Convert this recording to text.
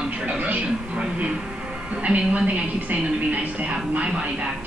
Aggression. I mean, one thing I keep saying, it'd be nice to have my body back.